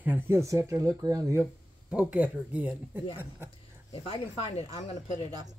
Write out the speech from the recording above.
And he'll sit there and look around and he'll poke at her again. Yeah. If I can find it, I'm going to put it up.